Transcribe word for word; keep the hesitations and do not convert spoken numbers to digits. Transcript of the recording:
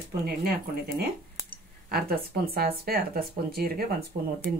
Spoon ಎಣ್ಣೆ ಹಾಕ್ಕೊಂಡಿದ್ದೀನಿ. ಅರ್ಧ ಸ್ಪೂನ್ ಸಾಸಿವೆ, ಅರ್ಧ ಸ್ಪೂನ್ ಜೀರಿಗೆ, ಒಂದು ಸ್ಪೂನ್ ಉದ್ದಿನ.